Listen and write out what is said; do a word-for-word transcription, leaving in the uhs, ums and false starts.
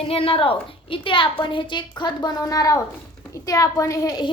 नेणार आहोत. इथे आपण ह्याचे खत बनवणार आहोत. इथे आपण हे.